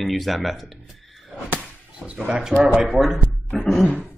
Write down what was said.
And use that method. So let's go back to our whiteboard.